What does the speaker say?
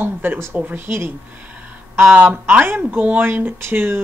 that it was overheating. I am going to